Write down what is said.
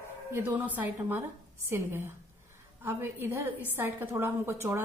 ये दोनों साइड हमारा सिल गया। अब इधर इस साइड का थोड़ा हमको चौड़ा।